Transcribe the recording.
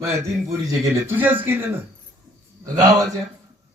माझ्या तीन पोरीचे केले, तुझ्याच केले ना गावाच्या.